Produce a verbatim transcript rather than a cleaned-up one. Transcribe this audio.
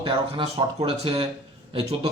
তেরোখানা shot করেছে, এই চোদ্দ।